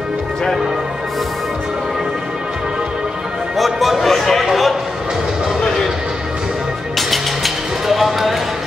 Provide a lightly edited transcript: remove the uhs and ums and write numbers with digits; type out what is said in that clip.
Pojď, pojď, pojď, pojď, pojď. Dáváme.